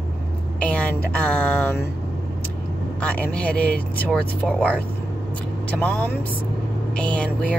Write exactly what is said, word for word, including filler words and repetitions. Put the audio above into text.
And um, I am headed towards Fort Worth to Mom's, and we are.